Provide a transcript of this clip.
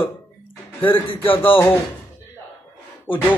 فیر کی کردا اوہ؟ اوہ جو۔